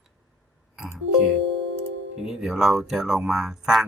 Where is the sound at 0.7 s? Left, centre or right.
Centre.